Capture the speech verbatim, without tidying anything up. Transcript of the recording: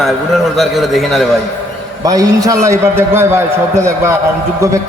ভোটের পর তো আর কেউ দেখি না রে ভাই। ভাই, ইনশাল্লাহ এবার দেখবাই ভাই, সবটা দেখবা, কারণ যোগ্য ব্যক্তি।